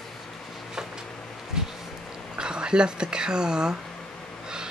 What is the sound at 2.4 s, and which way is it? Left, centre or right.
Speech, right.